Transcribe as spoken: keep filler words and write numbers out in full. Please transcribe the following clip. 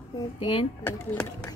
Tingin.